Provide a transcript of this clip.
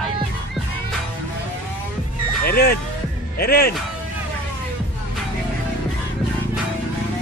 Aaron! Aaron!